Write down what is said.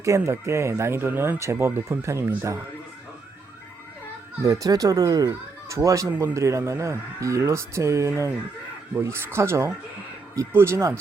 게임답게 난이도는 제법 높은 편입니다. 네, 트레저를 좋아하시는 분들이라면은 이 일러스트는 뭐 익숙하죠. 이쁘지는.